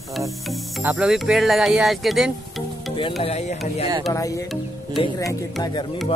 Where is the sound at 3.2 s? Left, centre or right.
Left.